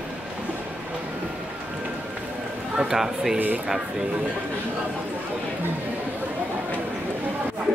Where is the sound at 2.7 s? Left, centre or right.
Centre.